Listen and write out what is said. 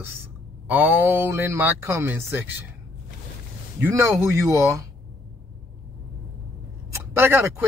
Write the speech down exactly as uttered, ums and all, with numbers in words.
All in my comment section. You know who you are. But I got a question.